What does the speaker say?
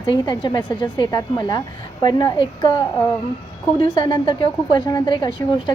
आजही त्यांचे मेसेजेस येतात मला. पण एक खूप दिवसानंतर किंवा खूप वर्षानंतर एक अशी गोष्ट.